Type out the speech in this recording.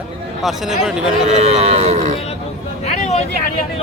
পার্সেন্টের উপরে ডিপেন্ড করে দর্শক।